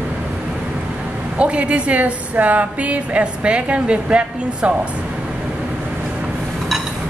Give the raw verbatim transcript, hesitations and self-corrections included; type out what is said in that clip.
Okay, this is uh, beef as bacon with black bean sauce.